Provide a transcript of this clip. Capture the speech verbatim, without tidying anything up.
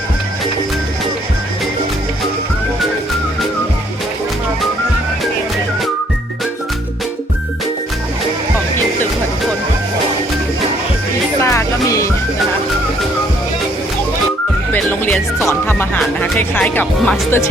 ของกินตึกค่ะทุกคน พิซซ่าก็มีนะคะ เป็นโรงเรียนสอนทำอาหารนะคะ คล้ายๆกับ Master.